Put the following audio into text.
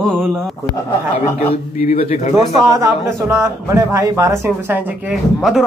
अब इनके बीवी बच्चे घर। दोस्तों आज आपने सुना बड़े भाई भारत सिंह गुसाई जी के मधुर।